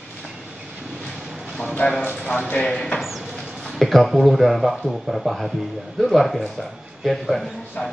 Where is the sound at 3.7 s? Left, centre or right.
Centre.